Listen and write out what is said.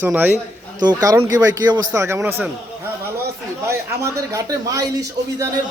নাই তো কারণ কি ভাই, কি অবস্থা, কেমন আছেন? হ্যাঁ ভালো আছি ভাই। আমাদের ঘাটে মা ইলিশ অভিযানের।